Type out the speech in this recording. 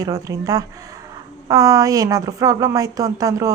ಇರೋದ್ರಿಂದ ಏನಾದರೂ ಪ್ರಾಬ್ಲಮ್ ಆಯಿತು ಅಂತಂದರೂ.